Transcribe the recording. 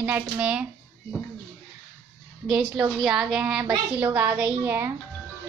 Minute में guest लोग भी आ गए हैं, बच्ची लोग आ गई है।